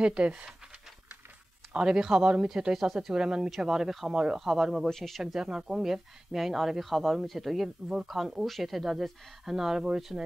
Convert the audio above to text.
Հետև արևի խավարումից հետո ես ասացի, ուրեմն մինչև արևի խավարումը ոչինչ չեք ձեռնարկում եւ միայն արևի խավարումից հետո, եւ որքան ուշ, եթե դա ձեզ հնարավորություն է։